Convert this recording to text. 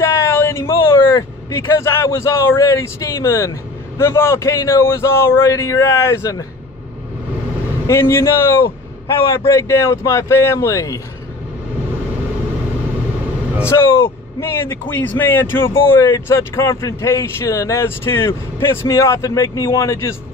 Style anymore because I was already steaming. The volcano was already rising. And you know how I break down with my family. So me and the Queensman, to avoid such confrontation as to piss me off and make me want to just